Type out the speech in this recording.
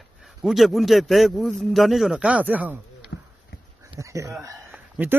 Kuv ces kuv nres pem kuv nrog nej zaum nram qab xwb hos. Me tub.